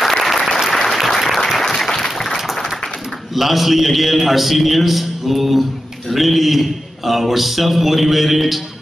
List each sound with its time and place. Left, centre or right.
0.0 s applause: centre
1.6 s applause: centre
3.3 s a man's voice: centre